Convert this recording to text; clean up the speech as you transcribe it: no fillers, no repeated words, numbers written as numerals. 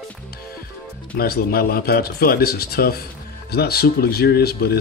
Nice little nylon pouch. I feel like this is tough. It's not super luxurious, but